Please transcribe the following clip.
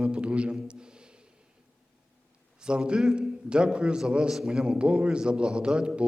Подружжя. Завжди дякую за вас моєму Богові за благодать Божу.